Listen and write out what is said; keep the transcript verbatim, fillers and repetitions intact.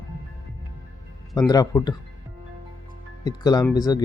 पंधरा फूट इतकं लांबीचं.